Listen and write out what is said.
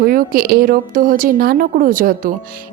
જોયું કે એ રોપ તો હજી નાનકડું જ હતું.